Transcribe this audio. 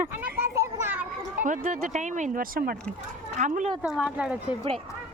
వద్దు వద్దు, టైం అయింది, వర్షం పడుతుంది. అమ్ములతో మాట్లాడొచ్చు ఇప్పుడే.